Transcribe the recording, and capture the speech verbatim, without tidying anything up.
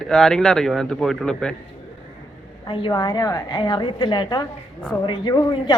ആരെങ്കിലും അറിയോ അതിനകത്ത് പോയിട്ടുള്ള ഇപ്പം? അയ്യോ, ആരാ അറിയത്തില്ല കേട്ടോ, സോറി. അയ്യോ, എനിക്ക്.